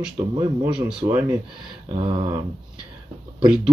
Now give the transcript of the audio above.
Что мы можем с вами придумать.